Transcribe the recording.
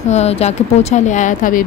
जाके पोछा ले आया था बेबी।